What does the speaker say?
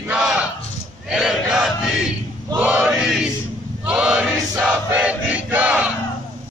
Εργάτη μπορείς, χωρίς αφεντικά.